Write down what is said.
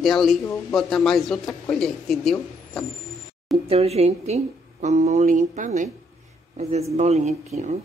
Ali eu vou botar mais outra colher, entendeu? Tá bom. Então, gente, com a mão limpa, né? Fazer as bolinhas aqui, ó.